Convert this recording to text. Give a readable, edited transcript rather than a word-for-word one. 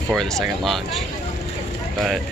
For the second launch. But